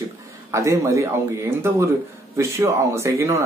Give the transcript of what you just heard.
அதே மாதிரி அவங்க எந்த ஒரு விஷயம் அவங்க செய்யணும்னு.